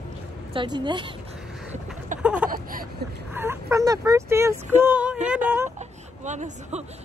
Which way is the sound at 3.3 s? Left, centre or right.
Centre.